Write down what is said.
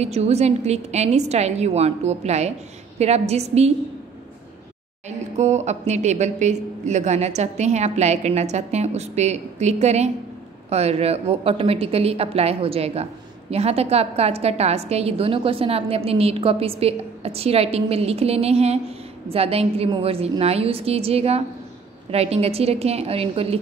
Choose and click any style you want to apply. फिर आप जिस भी स्टाइल को अपने टेबल पे लगाना चाहते हैं, अप्लाई करना चाहते हैं, उस पर क्लिक करें और वो ऑटोमेटिकली अप्लाई हो जाएगा। यहाँ तक आपका आज का टास्क है। ये दोनों क्वेश्चन आपने अपनी नीट कॉपीज़ पे अच्छी राइटिंग में लिख लेने हैं। ज़्यादा इंक रिमूवर्स ना यूज़ कीजिएगा, राइटिंग अच्छी रखें और इनको लिख।